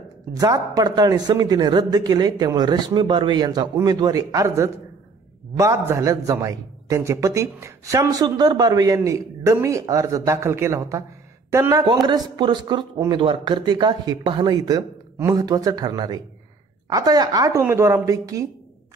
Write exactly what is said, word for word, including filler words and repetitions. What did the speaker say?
जात पडताळणी समितीने रद्द केले. त्यामुळे रश्मी बारवे यांचा उमेदवारी अर्जच बाद झाल्यास जमाई. त्यांचे पती श्यामसुंदर बारवे यांनी डमी अर्ज दाखल केला होता. त्यांना काँग्रेस पुरस्कृत उमेदवार करते का हे पाहणं इथं महत्त्वाचं ठरणार आहे. आता या आठ उमेदवारांपैकी.